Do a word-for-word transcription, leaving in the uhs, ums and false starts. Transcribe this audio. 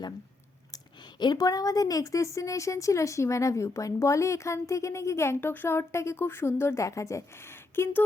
এরপর আমাদের next destination ছিল সীমানা ভিউ পয়েন্ট। বলে এখান থেকে নাকি গ্যাংটক শহরটাকে খুব সুন্দর দেখা যায়, কিন্তু।